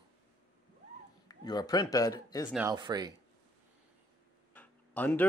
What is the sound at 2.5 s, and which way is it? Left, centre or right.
Speech, centre.